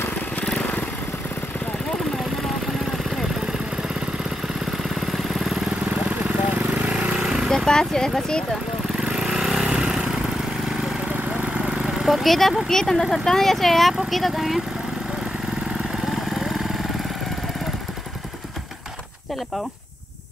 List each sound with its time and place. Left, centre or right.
0.5 s motorcycle: centre
4.8 s vehicle: centre
7.0 s a sound: right
7.4 s speech: centre
9.1 s vehicle: centre
11.5 s a sound: centre
12.1 s speech: centre